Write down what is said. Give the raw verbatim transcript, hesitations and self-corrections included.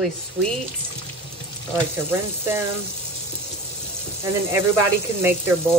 Really sweet. I like to rinse them. And then everybody can make their bowl.